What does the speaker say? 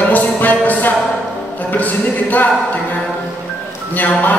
Musibah yang besar, tapi di sini kita dengan nyaman.